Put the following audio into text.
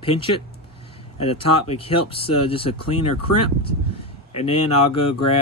Pinch it at the top. It helps just a cleaner crimp. And then I'll go grab